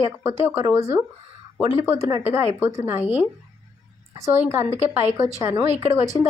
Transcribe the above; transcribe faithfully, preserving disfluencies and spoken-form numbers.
లేకపోతే ఒక రోజు వడిలిపోతున్నట్టుగా అయిపోతున్నాయి. సో ఇంకా అందుకే పైకి వచ్చాను. ఇక్కడికి వచ్చిన.